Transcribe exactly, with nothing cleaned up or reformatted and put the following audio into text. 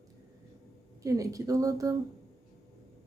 Gene iki doladım.